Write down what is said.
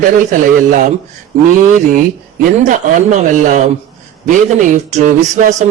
இடரல்களை எல்லாம் மீறி எந்த ஆன்மாவெல்லாம் வேதனையுற்று விசுவாசம்.